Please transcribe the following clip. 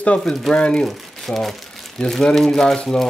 Stuff is brand new, so just letting you guys know.